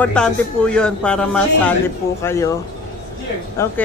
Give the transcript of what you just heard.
Importante po yun para masali po kayo. Okay.